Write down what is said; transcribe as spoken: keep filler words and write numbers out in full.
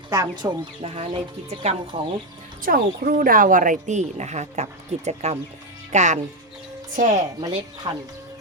ตามชมนะคะในกิจกรรมของช่องครูดาววาไรตี้นะคะกับกิจกรรมการ แช่เมล็ดพันธุ์